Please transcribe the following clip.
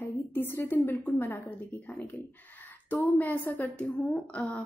तीसरे दिन बिल्कुल मना कर देगी खाने के लिए। तो मैं ऐसा करती हूँ,